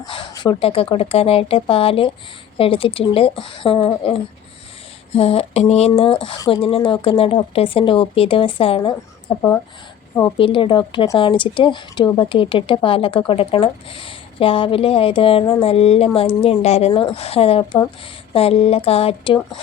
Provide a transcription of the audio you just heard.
ഫുഡൊക്കെ കൊടുക്കാനായിട്ട് പാല് എടുത്തിട്ടുണ്ട്. ഇനി ഇന്ന് കുഞ്ഞിനെ നോക്കുന്ന ഡോക്ടേഴ്സിൻ്റെ OP ദിവസമാണ്. അപ്പോൾ OPയിൽ ഡോക്ടറെ കാണിച്ചിട്ട് ട്യൂബൊക്കെ ഇട്ടിട്ട് പാലൊക്കെ കൊടുക്കണം. രാവിലെ ആയത് കാരണം നല്ല മഞ്ഞുണ്ടായിരുന്നു. അതോടൊപ്പം നല്ല കാറ്റും.